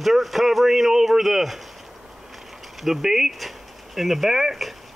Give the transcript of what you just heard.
Dirt covering over the bait in the back.